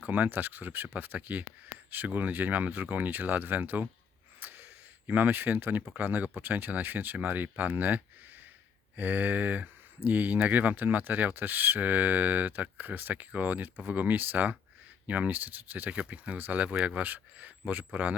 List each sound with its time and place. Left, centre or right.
0.0 s speech: right
4.4 s a sound: right
5.0 s speech: right